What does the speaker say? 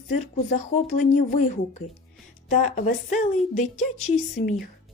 Цирку захоплені вигуки та веселий дитячий сміх.